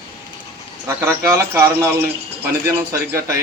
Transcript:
రకరకాల కారణాలను పనిదినం సరిగ్గా టైం.